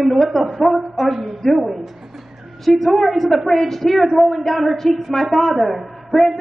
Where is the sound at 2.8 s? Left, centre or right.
Centre.